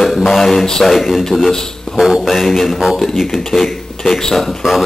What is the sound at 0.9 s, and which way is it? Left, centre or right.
Speech, centre.